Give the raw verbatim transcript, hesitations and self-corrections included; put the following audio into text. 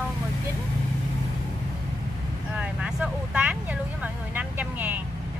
mười chín. Rồi mã số U tám giao lưu với mọi người năm trăm ngàn.